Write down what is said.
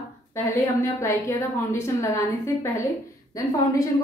पहले हमने अप्लाई किया था फाउंडेशन लगाने से पहले, then foundation को।